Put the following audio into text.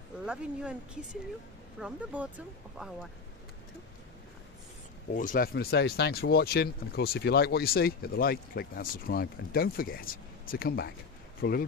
Loving you and kissing you from the bottom of our two hearts. All that's left for me to say is thanks for watching, and of course if you like what you see, hit the like, click that subscribe, and don't forget to come back for a little